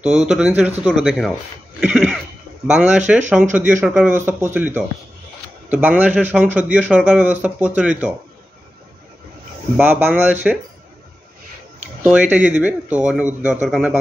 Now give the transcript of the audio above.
তো উত্তরটা নিচে রয়েছে, উত্তরটা দেখে নাও। বাংলাদেশের সংসদীয় সরকার ব্যবস্থা প্রচলিত। তো বাংলাদেশের সংসদীয় সরকার ব্যবস্থা প্রচলিত বা বাংলাদেশে, তো এটাই দিয়ে দিবে, তো অন্য কিছু দেওয়ার দরকার নেই।